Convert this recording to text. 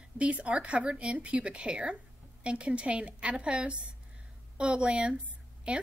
These are covered in pubic hair and contain adipose, oil glands, and